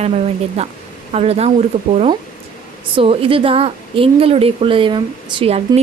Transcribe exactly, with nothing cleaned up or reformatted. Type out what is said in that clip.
கிளம்ப வேண்டியது தான். அவ்வளோதான், ஊருக்கு போகிறோம். ஸோ இதுதான் எங்களுடைய குலதெய்வம் ஸ்ரீ அக்னி.